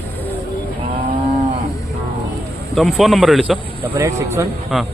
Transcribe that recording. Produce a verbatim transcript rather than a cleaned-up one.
ತಮ್ಮ phone number ಹೇಳಿ sir. Double eight six one. ಹಾಂ.